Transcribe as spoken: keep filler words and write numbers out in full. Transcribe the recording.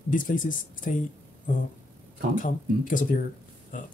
These places stay uh, Calm? calm because of their uh,